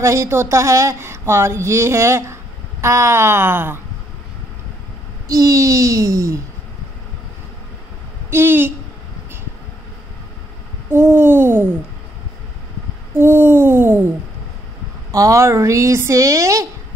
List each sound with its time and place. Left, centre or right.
0.0 s a woman's voice: right
5.3 s a child's voice: right
8.3 s a woman's voice: right
10.9 s a sound: right
13.1 s a sound: right
15.0 s a woman's voice: right